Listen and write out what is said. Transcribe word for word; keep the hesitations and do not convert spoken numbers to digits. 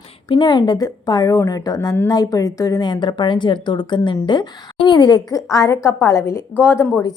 പിന്നെ വേണ്ടത് പഴമാണ് കേട്ടോ. നന്നായി പഴുത്തൊരു നേന്ത്രപ്പഴം ചേർത്ത് കൊടുക്കുന്നുണ്ട്. ഇനി ഇതിലേക്ക് അര കപ്പ് അളവിൽ ഗോതമ്പ് പൊടി.